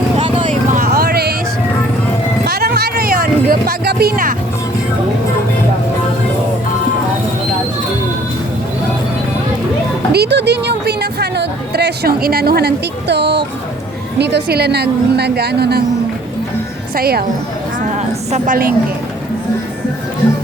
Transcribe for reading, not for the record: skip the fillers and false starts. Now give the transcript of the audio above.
Ano, yung mga orange. Parang ano yon, paggabi na. Dito din yung pinaka ano, tres, yung inanuhan ng TikTok. Dito sila nag ano ng sayaw sa palengke.